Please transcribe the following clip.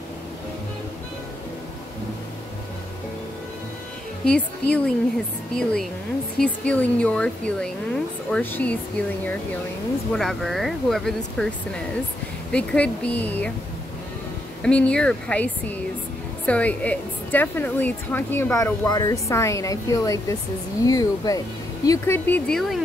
He's feeling his feelings. He's feeling your feelings, or she's feeling your feelings, whatever, whoever this person is. They could be, I mean, you're a Pisces, so it's definitely talking about a water sign. I feel like this is you, but you could be dealing